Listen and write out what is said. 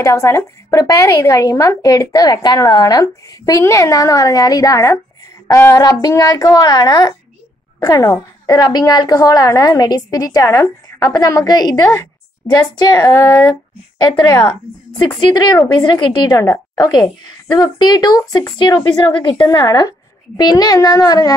അവസാനം പ്രിപ്പയർ ചെയ്ത് കഴിയുമ്പം എടുത്ത് വെക്കാനുള്ളതാണ്. പിന്നെ എന്താന്ന് പറഞ്ഞാൽ ഇതാണ് റബ്ബിംഗ് ആൽക്കഹോളാണ്. കണ്ടോ, റബ്ബിംഗ് ആൽക്കഹോളാണ്, മെഡിസ്പിരിറ്റ് ആണ്. അപ്പം നമുക്ക് ഇത് ജസ്റ്റ് എത്രയാ 63 റുപ്പീസിന് കിട്ടിയിട്ടുണ്ട്. ഓക്കെ, ഇത് 50 to 60 റുപ്പീസിനൊക്കെ കിട്ടുന്നതാണ്. പിന്നെ എന്താന്ന് പറഞ്ഞാൽ